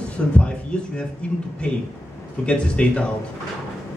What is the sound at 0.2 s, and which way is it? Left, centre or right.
Speech, centre.